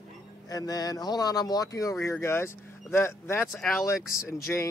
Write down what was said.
And then, hold on, I'm walking over here, guys. That's Alex and James.